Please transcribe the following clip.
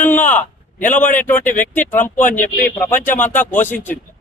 నిలబడేటువంటి వ్యక్తి ట్రంప్ అని చెప్పి ప్రపంచమంతా ఘోషించింది.